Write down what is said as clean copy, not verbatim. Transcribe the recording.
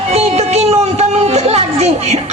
এই তো কি নোনতা নোনতা লাগছে।